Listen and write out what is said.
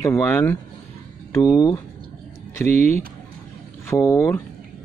तो 1 2 3 4।